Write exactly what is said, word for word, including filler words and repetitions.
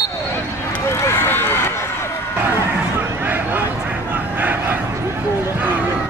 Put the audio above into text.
We call it the